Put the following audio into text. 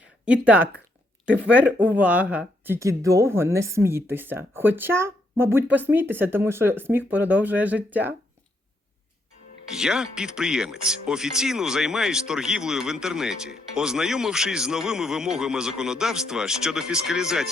І так, тепер увага! Тільки довго не смійтеся. Хоча, мабуть, посмійтеся, тому що сміх продовжує життя. Я підприємець. Офіційно займаюсь торгівлею в інтернеті. Ознайомившись з новими вимогами законодавства щодо фіскалізації.